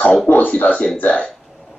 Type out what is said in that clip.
从过去到现在。